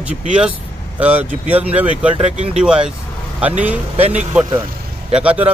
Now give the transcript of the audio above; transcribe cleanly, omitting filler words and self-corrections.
GPS म्हणजे vehicle tracking device आनी panic button हेका तर.